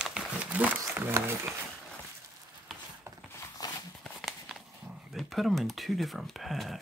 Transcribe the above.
It looks like they put them in two different packs.